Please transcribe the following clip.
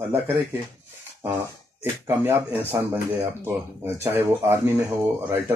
अल्लाह करे कि एक कामयाब इंसान बन जाए आप, चाहे वो आर्मी में हो, राइटर।